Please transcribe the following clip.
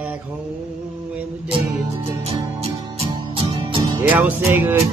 Back home when the day is done. Yeah, I will say goodbye.